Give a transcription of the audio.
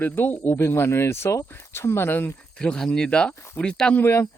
500만 원에서 1000만 원 들어갑니다. 우리 땅 모양.